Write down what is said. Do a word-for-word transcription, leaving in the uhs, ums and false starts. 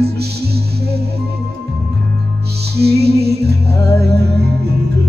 して死にたい。